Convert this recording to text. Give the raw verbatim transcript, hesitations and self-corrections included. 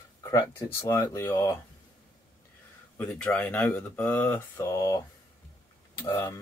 Cracked it slightly, or with it drying out at the berth, or um,